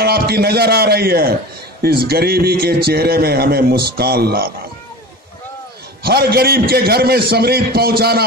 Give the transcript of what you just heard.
आपकी नजर आ रही है। इस गरीबी के चेहरे में हमें मुस्कान लाना, हर गरीब के घर में समृद्ध पहुंचाना।